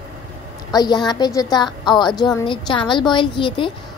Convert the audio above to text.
और यहाँ पे जो था और जो हमने चावल बॉईल किए थे।